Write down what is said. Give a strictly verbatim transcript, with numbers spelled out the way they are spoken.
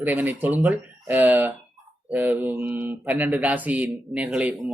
இறைவனை தொழுங்கள். அஹ், அஹ், பன்னெண்டு ராசி நேர்களை.